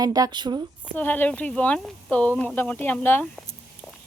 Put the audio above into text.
ডাক শুরু। So hello everyone, তো মোটামুটি আমরা